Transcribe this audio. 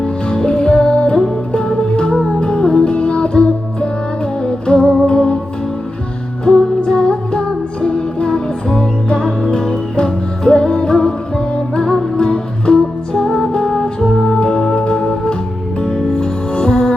이 여름밤이 아무리 어둡다 해도 혼자였던 시간이 생각날 때 외로운 내 맘을 꼭 잡아줘.